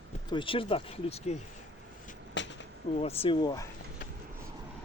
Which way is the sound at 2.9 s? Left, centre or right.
Left.